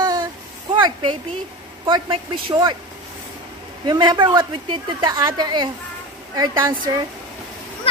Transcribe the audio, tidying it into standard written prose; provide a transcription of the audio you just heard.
Cord, baby. Cord might be short. Remember what we did to the other air dancer?